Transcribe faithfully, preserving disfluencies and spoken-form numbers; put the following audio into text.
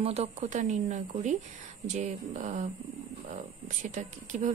কর্মদক্ষতা নির্ণয় করি যে সেটা কিভাবে।